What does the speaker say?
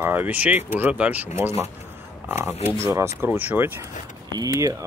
вещей уже дальше можно глубже раскручивать и